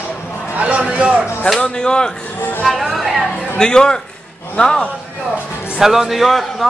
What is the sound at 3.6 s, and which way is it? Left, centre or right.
A man's voice, centre.